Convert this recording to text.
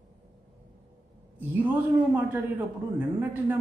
ఈరోజు నువ్వు మాట్లాడేటప్పుడు నిన్నటి